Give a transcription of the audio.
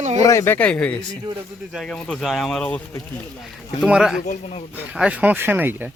পুরাই বেকাই হয়ে গেছে। ভিডিওটা যদি জায়গা মতো যায় আমার অবস্থা কি? তোমার কল্পনা করতে আর সমস্যা নাই।